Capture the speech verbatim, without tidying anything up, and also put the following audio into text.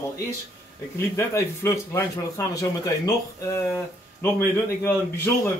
Is. Ik liep net even vluchtig langs, maar dat gaan we zo meteen nog, uh, nog meer doen. Ik wil een bijzonder